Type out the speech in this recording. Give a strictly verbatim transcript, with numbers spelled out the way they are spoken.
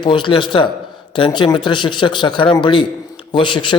पोहोचले असता त्यांचे मित्र शिक्षक सखाराम बळी व शिक्षक.